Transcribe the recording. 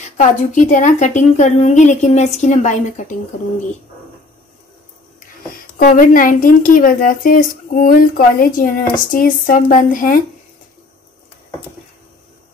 काजू की तरह कटिंग कर लूँगी, लेकिन मैं इसकी लंबाई में कटिंग करूँगी। कोविड-19 की वजह से school, college, university सब बंद हैं।